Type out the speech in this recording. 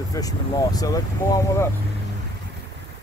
Fisherman Law. So come along with us.